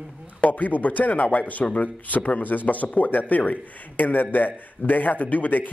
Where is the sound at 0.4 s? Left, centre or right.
Left.